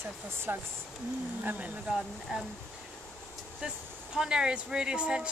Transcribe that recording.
For slugs in the garden. This pond area is really essential.